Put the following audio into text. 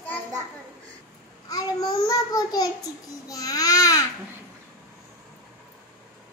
அது பொம்மை போட்டு வச்சுக்கீங்க.